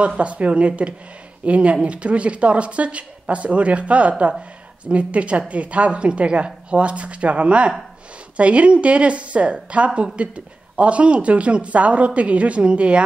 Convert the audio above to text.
Бас би өнөөдөр энэ нэвтрүүлэгт оролцож бас өөрийнхөө одоо мэддэг чаддгийг та бүхэнтэйгээ хуваалцах гэж байгаамаа. За, ер нь дээрээс та бүгдэд олон зөвлөмж заавруудыг эрүүл мэндийн.